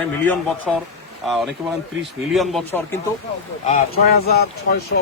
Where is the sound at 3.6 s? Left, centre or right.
Left.